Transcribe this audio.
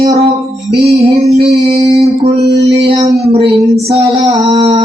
Rabbihim min kulli amrin salam.